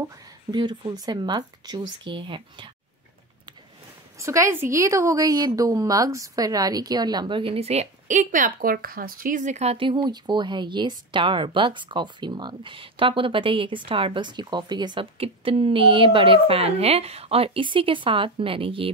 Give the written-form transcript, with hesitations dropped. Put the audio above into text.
Beautiful से मग choose किए हैं। सो गाइज ये तो हो गई ये दो मग्स फरारी के और लैम्बोर्गिनी से। एक मैं आपको और ख़ास चीज़ दिखाती हूँ, वो है ये Starbucks coffee mug. तो आपको तो पता ही है कि स्टारबक्स की कॉफ़ी के सब कितने बड़े फ़ैन हैं और इसी के साथ मैंने ये